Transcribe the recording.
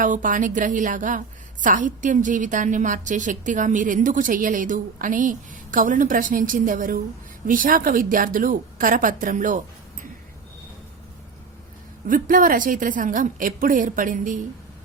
పాణిగ్రహిలాగా సాహిత్యం జీవితాన్ని మార్చే శక్తిగా మీరెందుకు చెయ్యలేదు అని కవులను ప్రశ్నించిందెవరు? విశాఖ విద్యార్థులు కరపత్రంలో. విప్లవ రచయితల సంఘం ఎప్పుడు ఏర్పడింది?